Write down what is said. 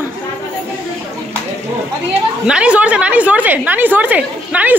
नानी जोर से, नानी जोर से, नानी जोर से, नानी।